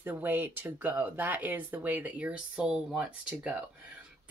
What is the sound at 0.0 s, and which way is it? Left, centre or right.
Speech, right.